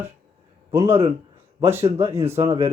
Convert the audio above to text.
Bunların başında insana